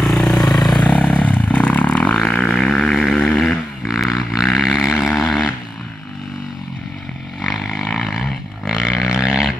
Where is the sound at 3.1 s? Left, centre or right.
Centre.